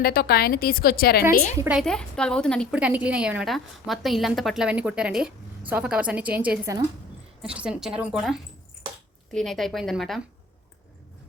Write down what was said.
అయితే ఒక ఆయన తీసుకొచ్చారండి. ఫ్రెండ్స్, ఇప్పుడైతే 12 అవుతుందండి. ఇప్పటికి అన్ని క్లీన్ అయ్యాయి అనమాట. మొత్తం ఇల్లంతా పట్లు అవన్నీ కొట్టారండి. సోఫా కవర్స్ అన్ని చేంజ్ చేసేసాను. నెక్స్ట్ చిన్న రూమ్ కూడా క్లీన్ అయితే అయిపోయిందనమాట.